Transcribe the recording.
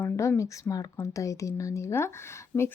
Mix ಮಾಡ್ಕೊತಾ ಇದ್ದೀನಿ ನಾನೀಗ. ಮಿಕ್ಸ್.